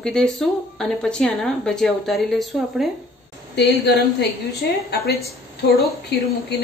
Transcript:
મૂકી દઈશું અને પછી આના ભજીયા ઉતારી લઈશું આપણે. તેલ ગરમ થઈ ગયું છે. આપણે થોડોક ખીરું મૂકીને.